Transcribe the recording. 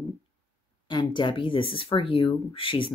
And Debbie, this is for you. She's